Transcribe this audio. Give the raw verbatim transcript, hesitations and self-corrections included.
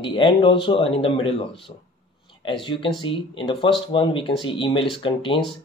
The end also and in the middle also. As you can see, in the first one we can see email is contains.